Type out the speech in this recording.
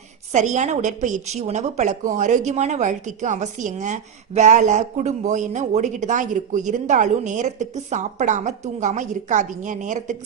சரியான உடற்பயிற்சி, உணவு பழக்கம் ஆரோக்கியமான வாழ்க்கைக்கு அவசியங்க. வேலை, குடும்பம் என்ன ஓடிக்கிட்டு தான் இருக்கும். இருந்தாலும் நேரத்துக்கு சாப்பிடாம தூங்காம இருக்காதீங்க. நேரத்துக்கு.